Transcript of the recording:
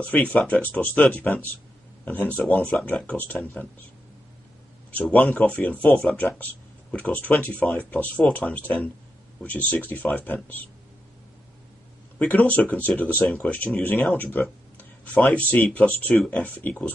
3 flapjacks cost 30 pence, and hence that 1 flapjack costs 10 pence. So 1 coffee and 4 flapjacks would cost 25 plus 4 times 10, which is 65 pence. We can also consider the same question using algebra. 5c plus 2f equals